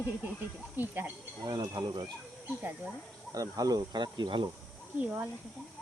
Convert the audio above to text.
কি কাজ? হ্যাঁ না, ভালো কাজ। কি কাজ বলো? আরে ভালো, খারাপ কি, ভালো। কি বলো সেটা?